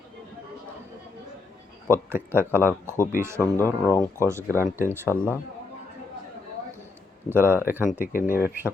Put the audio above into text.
প্রত্যেকটা কালার খুবই সুন্দর, রং কস গ্যারান্টি ইনশাল্লাহ। যারা এখান থেকে নিয়ে ব্যবসা।